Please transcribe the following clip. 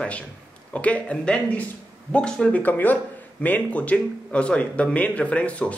Fashion. Okay, and then these books will become your main coaching, sorry, the main reference source.